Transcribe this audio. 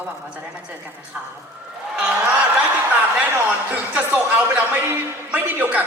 หวังว่าจะได้มาเจอกันนะคะ ได้ติดตามแน่นอนถึงจะโซเอาไปแล้วไม่ได้มีโอกาส